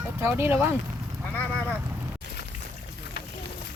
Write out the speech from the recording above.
แถวนี้ระวัง มามามามา